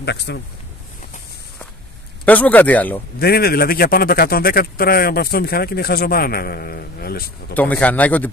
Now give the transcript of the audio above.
Εντάξει, τώρα. Πες μου κάτι άλλο. Δεν είναι δηλαδή για πάνω από 110 τώρα από αυτό το μηχανάκι είναι χαζομάρα να λες ότι θα το Το μηχανάκι ότι.